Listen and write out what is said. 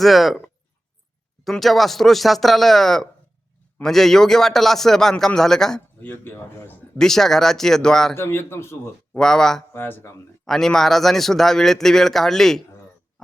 तुमच्या वास्तुशास्त्राला म्हणजे योग्य वाटेल असं बांधकाम झालं का? योग्य वाटलं. दिशा घराची, द्वार. एकदम एकदम शुभ. वा वा. पायाचं काम नाही. आणि महाराजांनी सुद्धा वेळेतली वेळ काढली. हो.